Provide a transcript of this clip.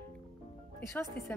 És azt hiszem,